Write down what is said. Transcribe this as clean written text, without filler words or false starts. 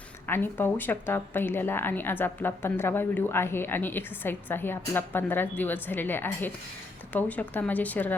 आणि पाहू शकता पहिल्याला आणि आज आपला 15वा व्हिडिओ आहे आणि एक्सरसाइजचाही आपला 15 दिवस झालेले आहेत. तर पाहू शकता माझ्या शरीरा.